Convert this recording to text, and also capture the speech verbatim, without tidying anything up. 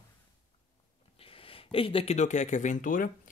Este daqui do Kek Aventura.